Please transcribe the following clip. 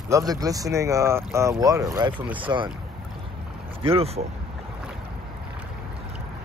Love the glistening water, right, from the sun. It's beautiful.